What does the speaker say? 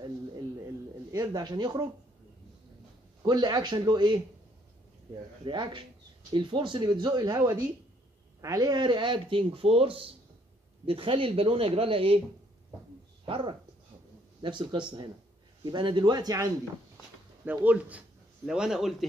ال air ده عشان يخرج؟ كل اكشن له إيه؟ Reaction. ال force اللي بتزق الهواء دي عليها reacting force بتخلي البالونة يجرى لها إيه؟ تتحرك. نفس القصة هنا. يبقى أنا دلوقتي عندي لو أنا قلت.